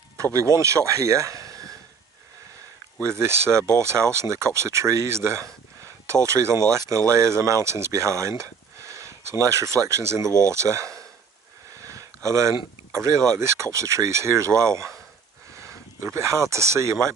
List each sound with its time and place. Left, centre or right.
0.2 s speech: right
3.0 s speech: right
11.8 s a sound: right
13.4 s speech: right